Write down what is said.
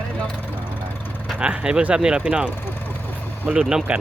อ่ะ ให้เบิ่งซ้ำนี่ล่ะพี่น้อง มาลุ้นนำกัน